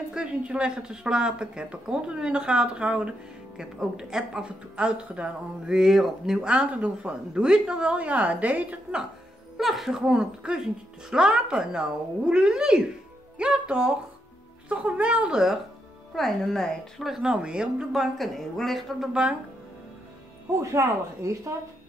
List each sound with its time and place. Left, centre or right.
0.1 s speech: centre
9.6 s speech: centre
16.2 s a woman's voice: centre
20.5 s speech: right